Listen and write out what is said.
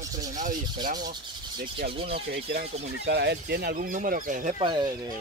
Impresionado y esperamos de que algunos que se quieran comunicar a él, ¿tiene algún número que sepa de?